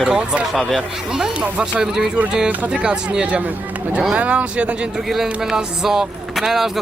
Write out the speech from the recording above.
W Warszawie. No, w Warszawie będziemy mieć urodziny Patryka, 3 dni jedziemy. Będzie melanż jeden dzień, drugi dzień melanż, zoo, melanż.